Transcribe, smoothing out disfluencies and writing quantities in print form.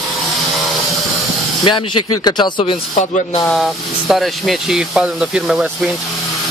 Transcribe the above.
Miałem dzisiaj chwilkę czasu, więc wpadłem na stare śmieci, wpadłem do firmy Westwind.